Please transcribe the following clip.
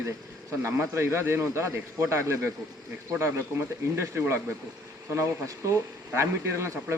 ಇದೆ. ಸೊ ನಮ್ಮ ಹತ್ರ ಇರೋದೇನು ಅಂತ ಅದು ಎಕ್ಸ್ಪೋರ್ಟ್ ಆಗಲೇಬೇಕು, ಎಕ್ಸ್ಪೋರ್ಟ್ ಆಗಬೇಕು ಮತ್ತು ಇಂಡಸ್ಟ್ರಿಗಳಾಗಬೇಕು. ಸೊ ನಾವು ಫಸ್ಟು ರಾ ಮೆಟೀರಿಯಲ್ನ ಸಪ್ಲೈ.